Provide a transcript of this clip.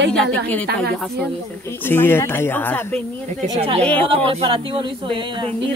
Imagínate qué detallazo ese. Sí, detallazo. O sea, venir desde lejos. Todo los preparativos lo hizo ella. Venir.